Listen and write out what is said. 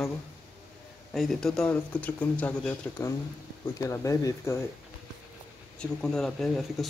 Água. Aí toda hora eu fico trocando de água dela, trocando, porque ela bebe e fica. Tipo, quando ela bebe, ela fica.